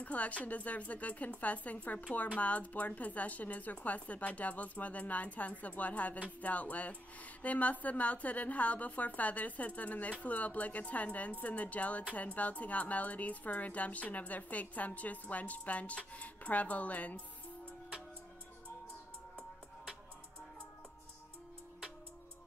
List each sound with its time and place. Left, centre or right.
0.0 s a woman's voice: left